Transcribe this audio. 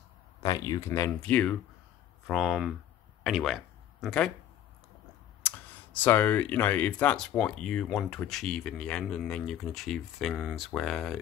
that you can then view from anywhere. Okay? So, you know, if that's what you want to achieve in the end, and then you can achieve things where